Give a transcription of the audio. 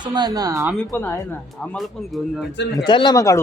असं नाही ना, आम्ही पण आहे ना, आम्हाला पण घेऊन जा. चल ना मग काढू.